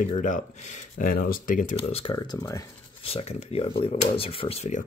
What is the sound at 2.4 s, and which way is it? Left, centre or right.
Speech, centre.